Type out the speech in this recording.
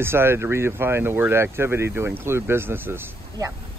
Decided to redefine the word activity to include businesses. Yep.